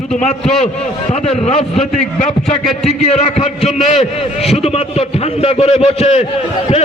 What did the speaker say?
শুধুমাত্র তাদের রাজনৈতিক ব্যবসাকে টিকিয়ে রাখার জন্য শুধুমাত্র ঠান্ডা করে বসে।